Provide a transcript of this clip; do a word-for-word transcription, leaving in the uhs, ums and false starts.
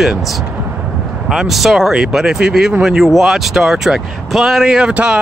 I'm sorry, but if you, even when you watch Star Trek, plenty of time.